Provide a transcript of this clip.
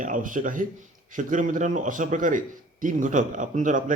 आवश्यक आहे. शेतकरी मित्रांनो, अशा प्रकारे तीन घटक आपण जर आपल्या